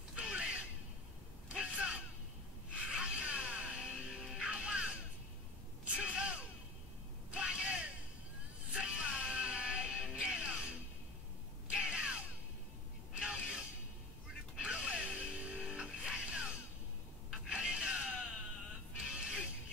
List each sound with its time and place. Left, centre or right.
0.1 s a sound: centre
1.6 s a sound: right
2.9 s music: centre
4.2 s music: centre
4.5 s music: right
5.9 s gasp: right
7.3 s a sound: centre
8.7 s music: right
11.7 s crow: centre
13.2 s music: right